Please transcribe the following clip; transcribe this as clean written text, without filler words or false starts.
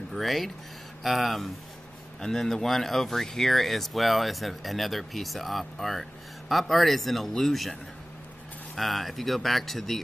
Grade. And then the one over here as well is another piece of OpArt. OpArt is an illusion. If you go back to the